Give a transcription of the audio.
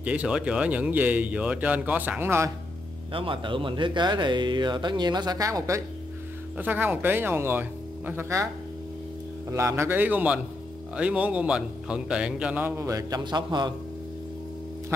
Chỉ sửa chữa những gì dựa trên có sẵn thôi. Nếu mà tự mình thiết kế thì tất nhiên nó sẽ khác một tí, nó sẽ khác một tí nha mọi người, nó sẽ khác. Mình làm theo cái ý của mình, ý muốn của mình, thuận tiện cho nó cái việc chăm sóc hơn.